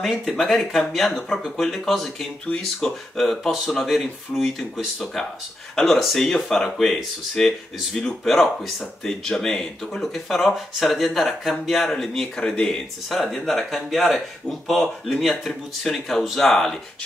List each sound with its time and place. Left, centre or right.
0.2 s speech: centre
2.8 s speech: left
3.2 s speech: centre
13.1 s speech: centre